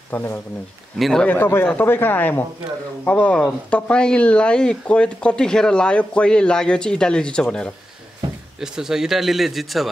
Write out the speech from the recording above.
धन्यवाद पुण्यजी। निन्द्रा। अब तपाईँ कहाँ आएँ म? अब तपाईँलाई कतिखेर लाग्यो, कहिले लाग्यो चाहिँ इटालीले जित्छ भनेर? यस्तो छ, इटालीले जित्छ।